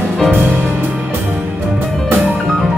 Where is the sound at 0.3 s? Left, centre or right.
Right.